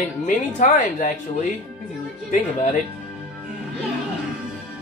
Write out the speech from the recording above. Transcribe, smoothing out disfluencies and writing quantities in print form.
Many times, actually, if you think about it.